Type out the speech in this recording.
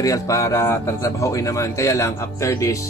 Para tratrabahuin naman. Kaya lang after this,